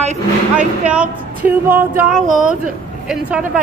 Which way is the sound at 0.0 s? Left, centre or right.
Centre.